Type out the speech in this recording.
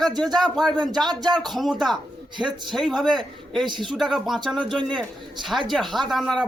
যে যা পারবেন, যার যার ক্ষমতা সেইভাবে এই শিশুটাকে বাঁচানোর জন্যে সাহায্যের হাত আপনারা।